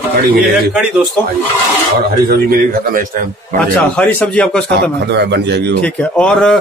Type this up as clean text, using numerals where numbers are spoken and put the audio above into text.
कड़ी मिलेगी। कड़ी दोस्तों। और हरी सब्जी मिलेगी, खत्म है इस टाइम। अच्छा, हरी सब्जी आपका खत्म है, खत्म है, बन जाएगी। ठीक है। और।